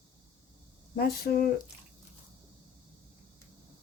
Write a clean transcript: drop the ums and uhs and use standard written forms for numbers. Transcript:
맛술.